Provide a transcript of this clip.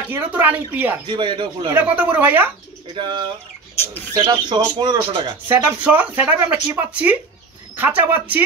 এটা তো running peer. জি ভাই, এটাও ফুল। এটা কত বড় ভাইয়া? এটা সেটআপ সহ 1500 টাকা। সেটআপ সহ, সেটআপে আমরা কি পাচ্ছি? খাঁচা পাচ্ছি।